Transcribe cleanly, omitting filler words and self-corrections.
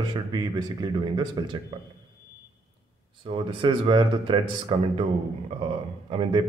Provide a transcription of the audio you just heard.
Should be basically doing the spellcheck part. So this is where the threads come into, I mean, they